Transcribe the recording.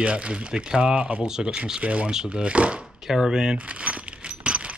The car. I've also got some spare ones for the caravan.